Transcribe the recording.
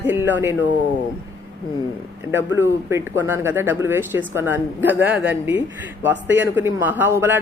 నేను డబ్బులు పెట్టుకున్నాను కదా, డబ్బులు వేస్ట్ చేసుకున్నాను కదా, అదండి. వస్తాయి అనుకుని మహా.